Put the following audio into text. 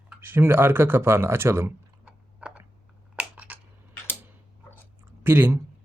Şimdi arka kapağını açalım. Pilin